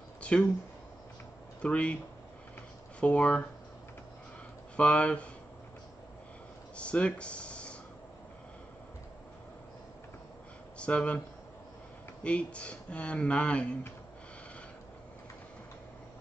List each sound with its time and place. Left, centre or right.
0.2 s a sound: centre
1.6 s speech: centre
3.0 s speech: centre
4.7 s speech: centre
6.8 s speech: centre
10.8 s speech: centre